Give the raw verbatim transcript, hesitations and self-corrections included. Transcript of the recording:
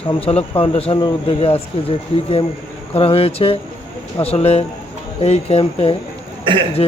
শামস আলোক ফাউন্ডেশনের উদ্যোগে আজকে যে ফ্রি ক্যাম্প করা হয়েছে, আসলে এই ক্যাম্পে যে।